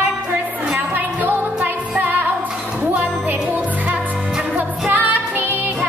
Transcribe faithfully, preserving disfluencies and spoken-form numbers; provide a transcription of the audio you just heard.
Person, now I know what life's about. One little touch and love's got me.